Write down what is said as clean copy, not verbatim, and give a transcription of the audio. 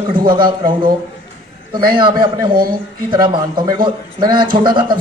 कठुआ का क्राउड हो, तो मैं यहाँ पे अपने होम की तरह मानता हूँ। मेरे को, मैं छोटा था तब।